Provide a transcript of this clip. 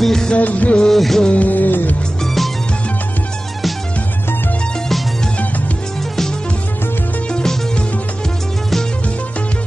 يخليك.